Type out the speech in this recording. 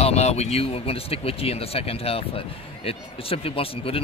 Armagh, we knew we were going to stick with you in the second half. It simply wasn't good enough.